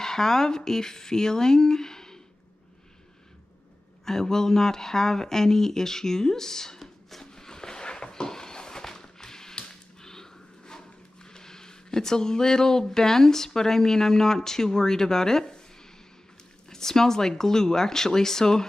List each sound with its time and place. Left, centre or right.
0.0 s speech: centre
4.0 s speech: centre
7.3 s a sound: left
9.7 s whip: centre
11.2 s speech: left
16.6 s speech: centre